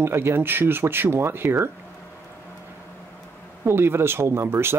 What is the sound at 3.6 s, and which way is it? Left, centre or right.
Speech, right.